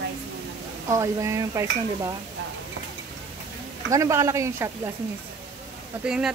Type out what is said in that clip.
Price mo na. Oo, iba na yung price nun, di ba? Gano'n ba kalaki yung shot glass, miss? Patingin.